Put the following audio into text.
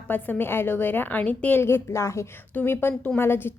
मापाचं मी aloe vera आणि तेल घेतलं आहे. तुम्ही पण तुम्हाला जितकं.